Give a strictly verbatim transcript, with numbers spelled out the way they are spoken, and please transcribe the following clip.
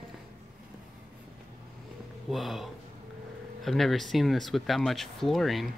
Whoa. I've never seen this with that much flooring.